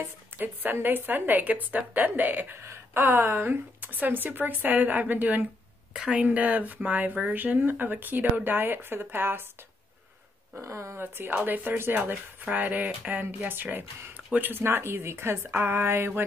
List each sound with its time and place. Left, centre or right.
0.4 s speech: right
2.5 s speech: right
5.9 s speech: centre
6.2 s speech: right
10.6 s speech: right
11.0 s speech: right
12.5 s speech: right